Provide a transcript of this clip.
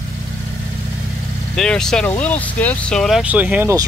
They are set a little stiff, so it actually handles